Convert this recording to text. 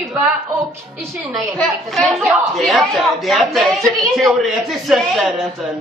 Kuba och i Kina är det diktatur. Ja. Det är inte, teoretiskt sett är det inte en.